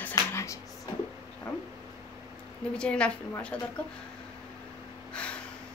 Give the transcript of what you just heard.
Să-l aranjez. Așa? De obicei n-aș filma așa, doar că.